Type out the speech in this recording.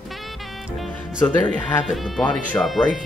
So there you have it, the Body Shop right